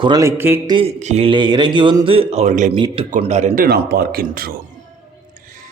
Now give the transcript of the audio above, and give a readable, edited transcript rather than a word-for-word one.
குரலை கேட்டு கீழே இறங்கி வந்து அவர்களை மீட்டு கொண்டார் என்று நாம் பார்க்கின்றோம்.